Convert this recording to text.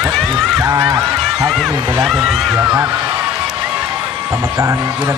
ทีมชาติเข้าที่หนึ่งไปแล้วเป็นสีเขียวครับ กรรมการกิร